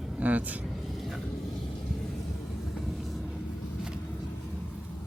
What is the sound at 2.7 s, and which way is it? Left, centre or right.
Vehicle, centre.